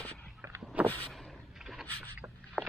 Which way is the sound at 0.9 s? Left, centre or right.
Left.